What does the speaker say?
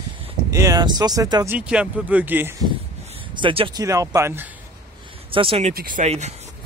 Et un sens interdit qui est un peu buggé. C'est-à-dire qu'il est en panne. Ça, c'est un epic fail.